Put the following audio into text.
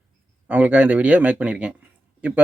அவங்களுக்காக இந்த video make பண்ணியிருக்கேன். இப்போ.